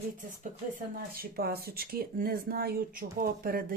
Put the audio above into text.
Дивіться, спеклися наші пасочки. Не знаю, чого передає.